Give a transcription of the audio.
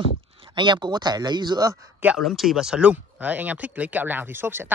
Anh em cũng có thể lấy giữa kẹo nấm chì và sờ lung. Đấy, anh em thích lấy kẹo nào thì shop sẽ tặng.